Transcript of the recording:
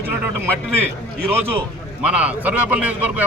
వచ్చినటువంటి మట్టిని ఈ రోజు మన సర్వేపల్లి నియోజకవర్గం.